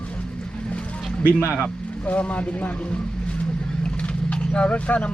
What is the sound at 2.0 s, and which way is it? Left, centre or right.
Speech, left.